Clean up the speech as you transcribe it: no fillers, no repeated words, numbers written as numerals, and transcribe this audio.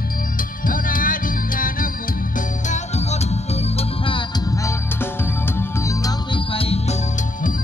ชาวนาจึงนาน้ำฝนสาวทุกคนคือคนชาติไทย เพลงร้องเพลงไป